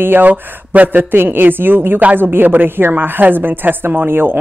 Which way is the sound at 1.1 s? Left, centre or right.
Right.